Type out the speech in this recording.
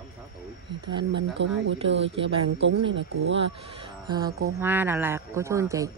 Thôi anh Minh cúng buổi trưa cho bàn cúng này là của cô Hoa Đà Lạt cô chú anh chị.